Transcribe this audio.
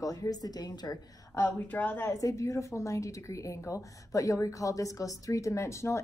Here's the danger. We draw that as a beautiful 90-degree angle, but you'll recall this goes three-dimensional.